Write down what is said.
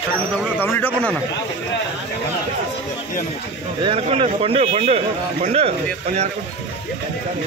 తమ్ముడు ఇటు నాన్న. అనుకోండి పండు పండు పండు కొంచెం.